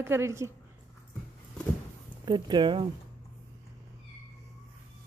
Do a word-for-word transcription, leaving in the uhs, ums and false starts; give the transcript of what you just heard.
കയറിയിരിക്ക്. Good girl.